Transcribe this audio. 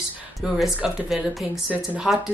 Your risk of developing certain heart